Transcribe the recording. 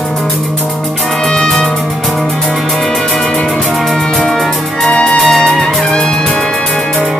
(no speech)